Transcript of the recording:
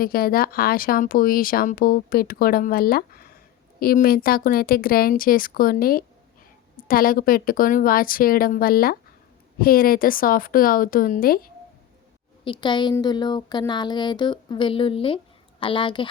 కదా, ఆ షాంపూ ఈ షాంపూ పెట్టుకోవడం వల్ల ఈ మెంతాకునైతే గ్రైండ్ చేసుకొని తలకు పెట్టుకొని వాష్ చేయడం వల్ల హెయిర్ అయితే సాఫ్ట్గా అవుతుంది. ఇక ఇందులో ఒక 4-5 వెల్లుల్లి, అలాగే.